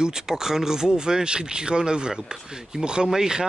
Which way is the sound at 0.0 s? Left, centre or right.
Centre.